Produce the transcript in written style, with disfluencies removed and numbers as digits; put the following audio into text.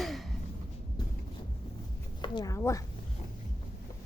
Nawa.